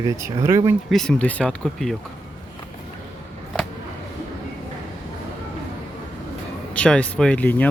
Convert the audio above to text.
Гривень 80 копійок. Чай "Своя лінія".